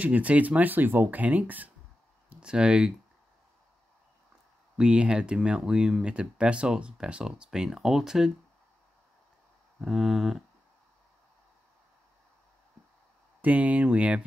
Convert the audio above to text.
You can see it's mostly volcanics. So we have the Mount William metabasalts. Basalt's been altered. Then we have